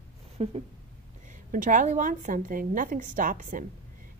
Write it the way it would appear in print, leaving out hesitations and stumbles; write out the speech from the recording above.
When Charlie wants something, nothing stops him.